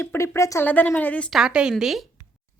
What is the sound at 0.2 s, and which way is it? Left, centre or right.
Speech, left.